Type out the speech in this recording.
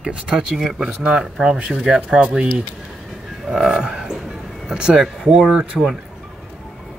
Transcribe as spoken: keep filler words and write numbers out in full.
It's touching it, but it's not. I promise you, we got probably, uh, let's say a quarter to an